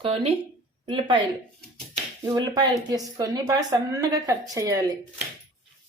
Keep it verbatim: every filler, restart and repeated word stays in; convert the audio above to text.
కొని ఉల్లిపాయలు, ఈ ఉల్లిపాయలు తీసుకొని బాగా సన్నగా కట్ చేయాలి.